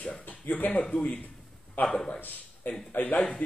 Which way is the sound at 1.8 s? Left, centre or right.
Left.